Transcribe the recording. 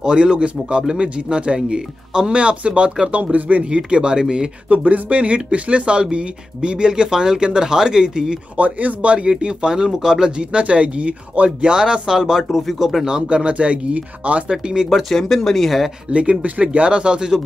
और ये लोग इस मुकाबले में जीतना चाहेंगे। अब मैं आपसे बात करता हूं ब्रिस्बेन हीट के बारे में। तो ब्रिस्बेन हीट पिछले साल भी बीबीएल के फाइनल के अंदर हार गई थी और इस बार ये टीम फाइनल मुकाबला जीतना चाहेगी और 11 साल बाद ट्रॉफी को अपने नाम करना चाहेगी। आज तक टीम एक बार चैंपियन बनी है, लेकिन पिछले 11 साल से जो